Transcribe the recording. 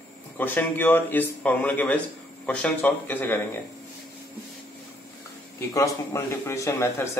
Question की ओर इस फॉर्मूले के base question solve कैसे करेंगे कि cross multiplication method से।